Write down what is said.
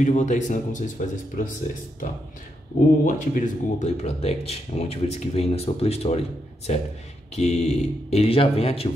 Eu vou estar ensinando como vocês fazem esse processo, tá? O antivírus Google Play Protect é um antivírus que vem na sua Play Store, certo? Que ele já vem ativado.